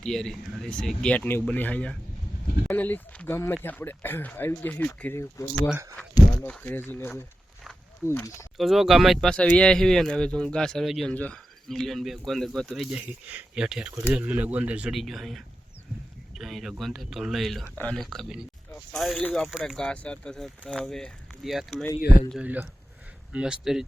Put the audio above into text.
તૈયારી હાલે છે, ગેટ ને એવું બને અહીંયા. ફાઇનલી ગામમાંથી આપણે આવી ગયા છીએ ઘરે પગવા. તો હાલો ઘરે જઈને હવે સૂઈ. તો જો ગામમાં પાછા વ્યા આવી ને હવે જો હું ઘાસ આવી ગયો ને જો નીલિયન બે ગોંદર ગોતવાઈ જાય હેઠ હેઠ કરી ને મને ગોંદર ચડી ગયો અહીંયા. જો અહીં ગોંદર તો લઈ લો, આને ખબર નહીં. તો ફાઇનલી આપણે ઘાસ સારતા સારતા હવે બે હાથમાં આવી ગયો છે ને જોઈ લો મસ્ત રીતે.